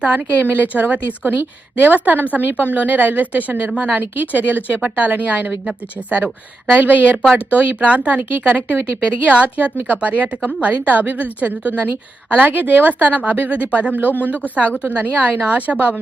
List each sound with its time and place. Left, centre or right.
0.0 s a woman's voice: right
4.0 s a woman's voice: right